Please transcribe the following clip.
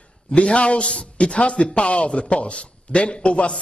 The House, it has the power of the purse, then over.